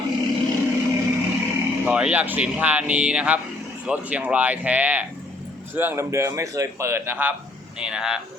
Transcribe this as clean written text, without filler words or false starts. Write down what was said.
ถอยจากสินธานีนะครับ รถเชียงรายแท้ เครื่องเดิมๆไม่เคยเปิดนะครับ นี่นะฮะ